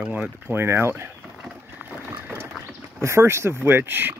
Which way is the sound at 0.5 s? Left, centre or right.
Right.